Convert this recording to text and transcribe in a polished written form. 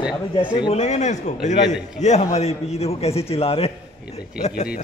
अभी जैसे बोलेंगे ना इसको, ये हमारे पीजी देखो कैसे चिल्ला रहे। ये देखिए गिरी।